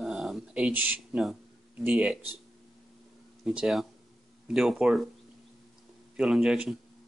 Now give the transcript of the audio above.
DX. You can tell. Dual port fuel injection.